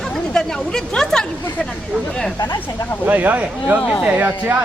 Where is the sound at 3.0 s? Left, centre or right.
Right.